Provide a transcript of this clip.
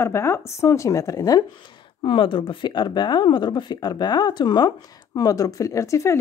4 سنتيمتر. إذن مضروبة في 4 مضروبة في 4، ثم مضروب في الارتفاع.